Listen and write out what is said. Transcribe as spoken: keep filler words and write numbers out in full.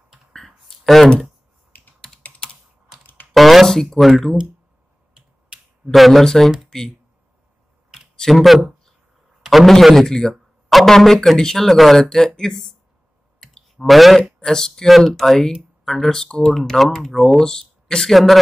And pass equal to dollar sign P। Simple, हमने ये लिख लिया। अब हम एक कंडीशन लगा लेते हैं, if my S Q L I underscore num rows, इसके अंदर।